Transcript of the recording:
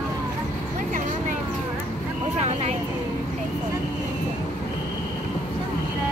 我想要那一只，我想要那一只黑色的。